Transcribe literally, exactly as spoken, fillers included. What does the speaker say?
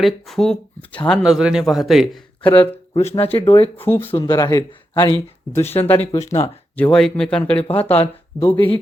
खूप छान नजरेने पाहते. खरंच कृष्णाचे डोळे खूप सुंदर आहेत आणि दुष्यंत आणि कृष्णा जेव्हा एकमेकांकडे पाहतात, दोघेही.